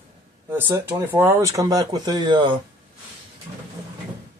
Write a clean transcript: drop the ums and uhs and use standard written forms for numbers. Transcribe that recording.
Let it set 24 hours. Come back with a